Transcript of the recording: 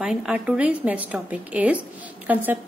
Our today's math topic is concept.